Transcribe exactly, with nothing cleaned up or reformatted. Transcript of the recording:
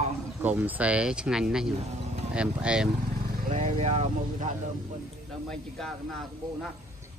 កុំសេឆ្ងាញ់ណាស់ញោម ផ្អែមផ្អែម លែវាមកថាដើមពិនដើម្បីចកាកណាសបូណា។